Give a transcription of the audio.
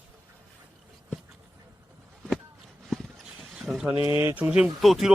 천천히 중심 또 뒤로.